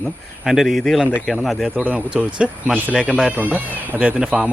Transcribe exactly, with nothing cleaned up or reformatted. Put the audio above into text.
അതിന്റെ രീതികൾ എന്തൊക്കെയാണെന്ന് അദ്ദേഹത്തോട് നമുക്ക് ചോദിച്ച് മനസ്സിലാക്കേണ്ടതായിട്ടുണ്ട്. അദ്ദേഹത്തിന്റെ ഫാം.